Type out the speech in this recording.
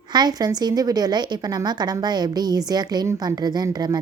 Hi friends, இந்த வீடியோவில் இப்போ நம்ம கடம்பா எப்படி ஈஸியாக க்ளீன் பண்ணுறதுன்ற.